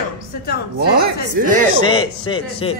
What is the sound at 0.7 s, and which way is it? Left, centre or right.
Speech, right.